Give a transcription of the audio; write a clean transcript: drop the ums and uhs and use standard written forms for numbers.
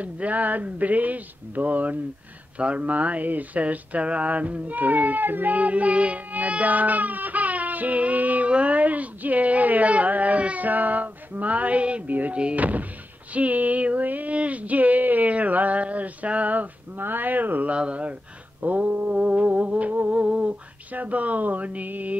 That breastbone for my sister and put me in the dam. She was jealous of my beauty. She was jealous of my lover. Oh, Saboni.